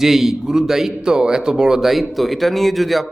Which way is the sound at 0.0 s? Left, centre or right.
Centre.